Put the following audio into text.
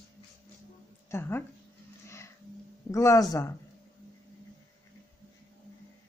Так, глаза.